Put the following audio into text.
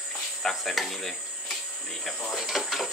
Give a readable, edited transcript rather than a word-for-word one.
ตักใส่ไปนี้เลย นี่ครับ